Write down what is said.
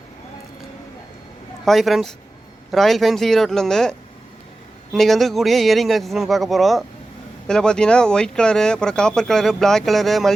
Hi friends, Royal fancy ஈரோட்டிலேருந்து இன்றைக்கி வந்துருக்கக்கூடிய earring collections நம்ம பார்க்க போகிறோம். இதில் பார்த்தீங்கன்னா ஒயிட் கலரு, அப்புறம் copper colour, black colour,